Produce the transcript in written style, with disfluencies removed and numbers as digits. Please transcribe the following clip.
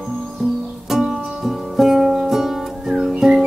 (no speech)